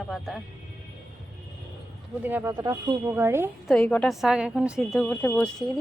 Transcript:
পাতা, পুদিনা পাতাটা খুব উপকারী। তো এই কটা শাক এখন সিদ্ধ করতে বসিয়ে।